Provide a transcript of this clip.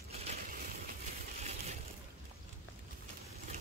(no speech)